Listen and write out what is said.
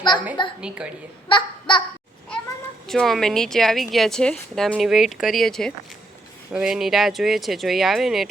એટલે અમે નીકળીએ. જો અમે નીચે આવી ગયા છે, રામની વેઇટ કરીએ છીએ. હવે એની રાહ જોઈએ છે, જો એ આવે ને.